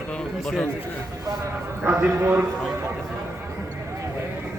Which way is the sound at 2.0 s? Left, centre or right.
Right.